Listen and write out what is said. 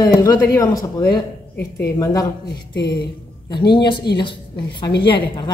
Del Rotary vamos a poder mandar los niños y los familiares, ¿verdad?